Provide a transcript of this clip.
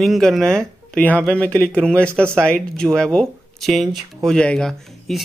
करना है तो यहाँ पे मैं क्लिक करूँगा, इसका साइड जो है वो चेंज हो जाएगा। इसी।